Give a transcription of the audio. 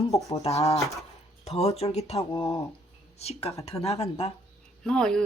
전복보다 더 쫄깃하고 식가가 더 나간다. 나 이거.